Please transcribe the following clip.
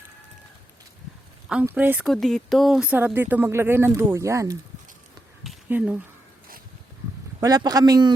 Ang presko dito. Sarap dito maglagay ng duyan. Yan oh. Wala pa kaming